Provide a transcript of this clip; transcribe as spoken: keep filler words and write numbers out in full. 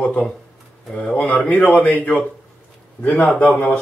Вот он, он армированный идет. Длина данного